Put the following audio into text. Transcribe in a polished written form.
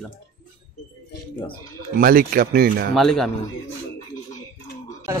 মালিক আপনি না? মালিক আমি।